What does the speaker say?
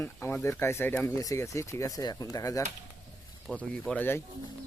আমাদের কাই সাইডে আমি এসে গেছি, ঠিক আছে। এখন দেখা যাক কত কি করা যায়।